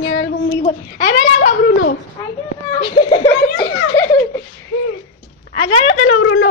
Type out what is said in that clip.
Algo muy bueno. ¡Ahí va el agua, Bruno! ¡Ayuda! ¡Ayuda! Agárratelo, Bruno.